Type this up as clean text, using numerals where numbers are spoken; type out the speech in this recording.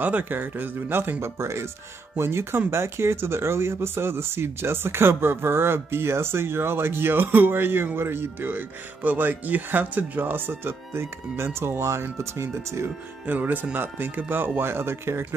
Other characters do nothing but praise. When you come back here to the early episodes and see Jessica Bravura BSing, you're all like, yo, who are you and what are you doing? But like, you have to draw such a thick mental line between the two in order to not think about why other characters